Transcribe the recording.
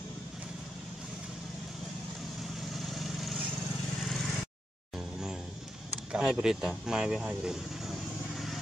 Hybrid តាម៉ែវា hybrid។